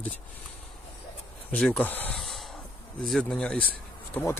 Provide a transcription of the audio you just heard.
Жилка з'єднання із автоматикою.